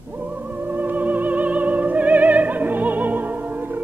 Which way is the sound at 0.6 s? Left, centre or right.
Right.